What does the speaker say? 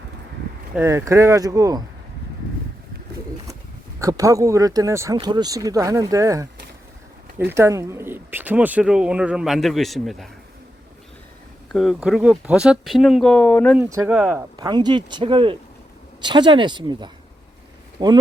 예, 그래가지고 급하고 그럴 때는 상토를 쓰기도 하는데 일단 피트모스로 오늘은 만들고 있습니다. 그리고 버섯 피는 거는 제가 방지책을 찾아냈습니다. 오늘.